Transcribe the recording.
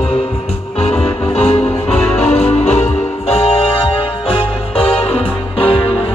(no speech)